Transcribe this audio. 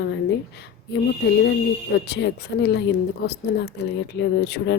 అండి. ఏమో తెలియదండి, ఇప్పుడు వచ్చే ఎగ్స్ అని ఇలా ఎందుకు వస్తుందో నాకు తెలియట్లేదు. చూడండి.